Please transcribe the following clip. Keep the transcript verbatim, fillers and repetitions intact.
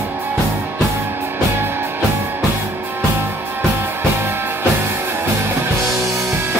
(no speech)